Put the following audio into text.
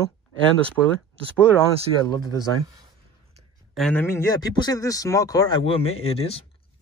And the spoiler. The spoiler, honestly, I love the design. And I mean, yeah, people say that this is a small car. I will admit it is.